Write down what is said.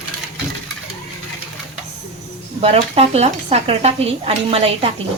बर्फ टाकला, साखर टाकली आणि मलाई टाकली.